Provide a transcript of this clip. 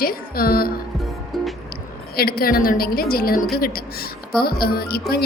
എടുക്കുകയാണെന്നുണ്ടെങ്കിൽ ജെല്ല് നമുക്ക് കിട്ടും. അപ്പോൾ ഇപ്പോൾ.